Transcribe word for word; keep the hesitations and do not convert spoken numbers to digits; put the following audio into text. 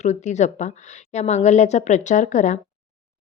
जपा, या मांगल्याचा प्रचार करा.